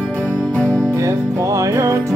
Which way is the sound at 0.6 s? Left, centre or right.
Centre.